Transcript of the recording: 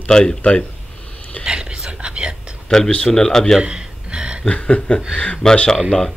طيب. نلبس الأبيض. تلبسون الأبيض. ما شاء الله.